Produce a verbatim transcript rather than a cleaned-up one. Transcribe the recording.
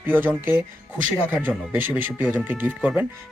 প্রিয়জনকে খুশি রাখার জন্য বেশি বেশি প্রিয়জনকে গিফট করবেন।